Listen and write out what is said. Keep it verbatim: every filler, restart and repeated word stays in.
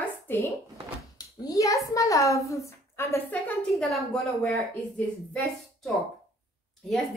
First thing, yes, my loves. And the second thing that I'm gonna wear is this vest top. Yes.